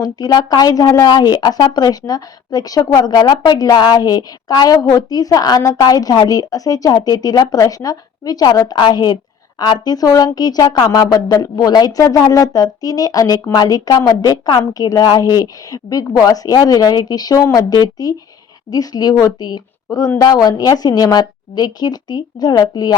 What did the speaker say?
तिला काय झालं आहे असा प्रश्न प्रेक्षक वर्गाला पडला आहे. काय होतीस आन काय झाली असे चाहते तिला प्रश्न विचारत आहेत. आरती सोळंकीच्या कामाबद्दल बोलायचं झालं तर तिने अनेक मालिकांमध्ये काम केलं आहे. बिग बॉस या रियालिटी शोमध्ये ती दिसली होती. वृंदावन या सिनेमात देखील ती झळकली.